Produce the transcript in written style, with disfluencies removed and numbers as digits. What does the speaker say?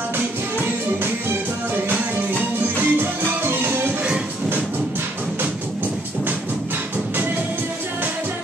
(no speech)